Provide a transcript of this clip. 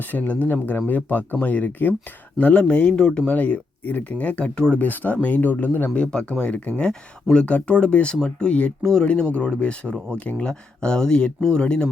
ஸ்டாண்ட்லேருந்து நமக்கு ரொம்பவே பக்கமாக இருக்குது. நல்ல மெயின் ரோட்டு மேலே இருக்குங்க. Cut road base தான். மெயின் ரோட்லேருந்து ரொம்பவே பக்கமாக இருக்குங்க. உங்களுக்கு cut road base மட்டும் 800 அடி நமக்கு ரோடு பேஸ் வரும். ஓகேங்களா? அதாவது 800 அடி.